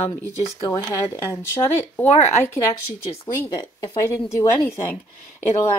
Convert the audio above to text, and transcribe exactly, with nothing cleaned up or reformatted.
Um, you just go ahead and shut it, or I could actually just leave it. If I didn't do anything, it'll